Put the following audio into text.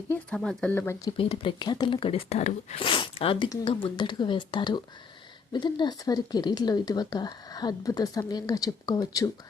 సమాజంలో మంచి పేరు ప్రఖ్యాతులను గడిస్తారు. ఆర్థికంగా ముందడుగు వేస్తారు. మిథున రాశి వారి కెరీర్లో ఇది ఒక అద్భుత సమయంగా చెప్పుకోవచ్చు.